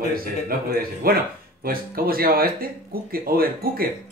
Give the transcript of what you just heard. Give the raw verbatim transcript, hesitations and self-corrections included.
Puede ser, no puede ser. Bueno, pues, ¿cómo se llamaba este? Cooker, Overcooked.